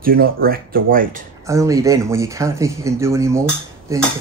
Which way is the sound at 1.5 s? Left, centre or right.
Centre.